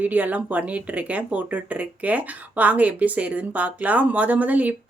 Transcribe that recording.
வீடியோலாம் பண்ணிகிட்ருக்கேன், போட்டுட்ருக்கேன். வாங்க எப்படி செய்கிறதுன்னு பார்க்கலாம். முதல்ல இப்போ.